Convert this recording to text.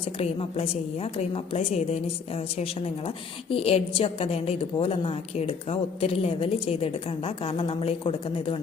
Cream apply ചെയ്യുക. Cream apply ചെയ്തതിന് ശേഷം നിങ്ങൾ ഈ എഡ്ജൊക്കെ വേണ്ട ഇതുപോലെ ഒന്ന് ആക്കിയെടുക്കുക. ഒത്തിരി ലെവൽ ചെയ്തെടുക്കണ്ട, കാരണം നമ്മൾ ഈ കൊടുക്കുന്ന ഇത്.